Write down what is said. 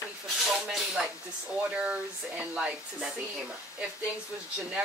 Me for so many like disorders and like to see Nothing came up. If things was genetic.